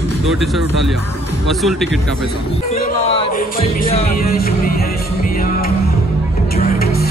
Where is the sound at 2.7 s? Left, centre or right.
Left.